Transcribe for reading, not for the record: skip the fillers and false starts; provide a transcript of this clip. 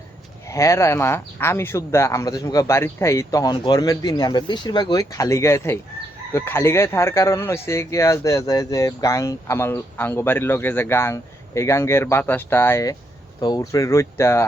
হ্যাঁ না, আমি শুদ্ধা আমরা যে সময় বাড়িতে থাই তখন গরমের দিনে আমরা বেশিরভাগ ওই খালি গায়ে থাই। তো খালি গায়ে থাকার কারণ হচ্ছে গিয়া দেখা যায় যে গাং, আমার আঙ্গ বাড়ির লগে যে গাং, এই গাঙ্গের বাতাসটা আয়, তো উর্ফের রোদটা।